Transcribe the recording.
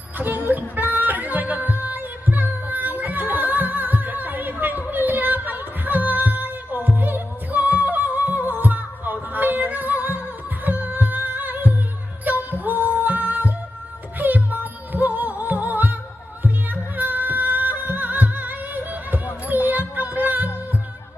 ยิงเปล่าเลยเปล่าเลย เสียใจจริง เมียไม่เคยคิดชั่ว เอาทาง ไม่ร้องไห้จมหัว ให้หม่อมผัวเสียหายเมียกำลัง